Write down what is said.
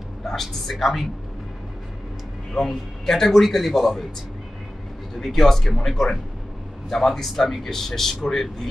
আসতেছে, কামিং। এবং ক্যাটাগরিক্যালি বলা হয়েছে, যদি কেউ আজকে মনে করেন জামাত ইসলামীকে শেষ করে দিলে।